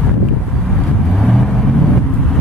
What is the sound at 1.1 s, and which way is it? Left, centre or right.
Vehicle, centre.